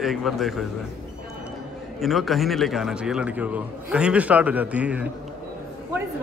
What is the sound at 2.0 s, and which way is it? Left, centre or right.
A man's voice, centre.